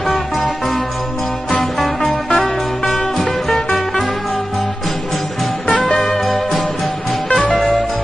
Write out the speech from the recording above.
(no speech)